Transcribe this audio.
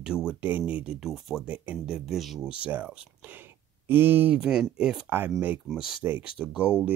Do what they need to do for their individual selves. Even if I make mistakes, the goal